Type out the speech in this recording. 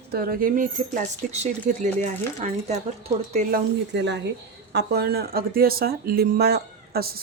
तर हे मी इथे प्लॅस्टिक शीट घेतलेली आहे आणि त्यावर थोडं तेल लावून घेतलेलं आहे. आपण अगदी असा लिंबा असं.